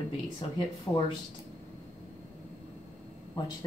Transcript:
Be. So hit forced. Watch.